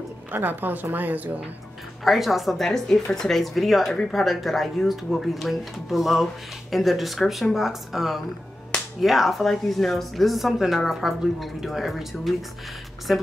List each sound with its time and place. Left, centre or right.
0.3 s a woman's voice: right
2.0 s a woman's voice: centre